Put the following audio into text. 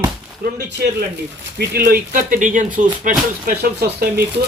రెండు చీరలు అండి. వీటిలో ఇక్కత్ designs special specials వస్తాయి మీకు.